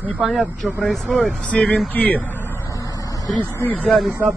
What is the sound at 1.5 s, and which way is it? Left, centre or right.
Speech, centre.